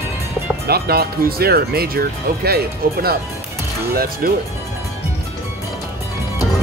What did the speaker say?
Knock, knock, who's there? Major. Okay, open up. Let's do it.